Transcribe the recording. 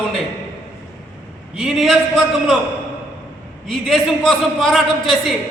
ఉండే ఈ నియోజకవర్గంలో ఈ దేశం కోసం పోరాటం చేసి.